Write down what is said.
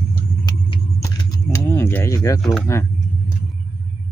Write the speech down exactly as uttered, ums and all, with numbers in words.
Ừ, dễ gì rớt luôn ha.